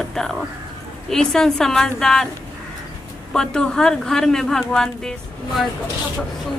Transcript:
बताओ, ऐसन समझदार पतो हर घर में भगवान दे। मैं कपड़ा सब।